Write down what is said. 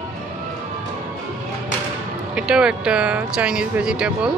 এটাও একটা Chinese vegetable.